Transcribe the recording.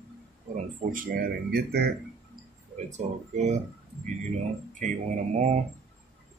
But unfortunately, I didn't get that. But it's all good. You know, can't win them all.